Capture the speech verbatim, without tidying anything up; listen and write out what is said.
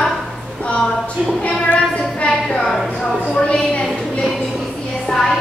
Uh, two cameras, in fact, uh, uh, four lane and two lane V T C S I.